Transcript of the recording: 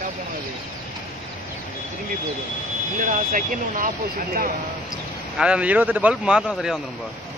திரும்பி போகுது. இல்லடா, செகண்ட் ஒன்று ஆப்போசிட். அது அந்த 28 பல்ப் மாத்திரம் சரியாக வந்துடும்பா.